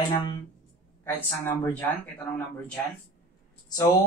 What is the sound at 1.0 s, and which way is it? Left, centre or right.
A man's voice, centre.